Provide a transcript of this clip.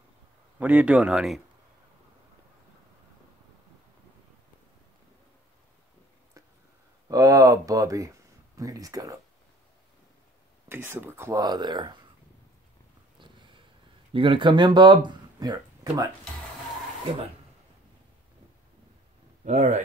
What are you doing, honey? Oh, Bubby. Look, he's got a piece of a claw there. You gonna come in, Bub? Here, come on. Come on. All right.